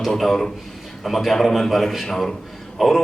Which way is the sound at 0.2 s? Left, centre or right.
Centre.